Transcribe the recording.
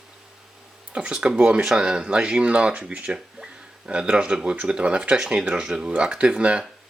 To wszystko było mieszane na zimno. Oczywiście drożdże były przygotowane wcześniej, drożdże były aktywne.